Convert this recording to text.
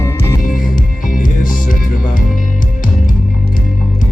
Ich jeszcze trwa.